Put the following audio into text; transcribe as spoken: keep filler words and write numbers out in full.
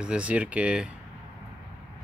Es decir que.